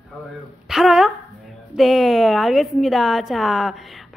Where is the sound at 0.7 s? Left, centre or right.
Centre.